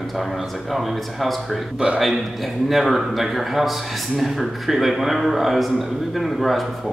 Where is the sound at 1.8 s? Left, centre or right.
Right.